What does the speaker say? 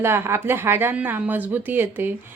आपल्या हाडांना मजबूती येते.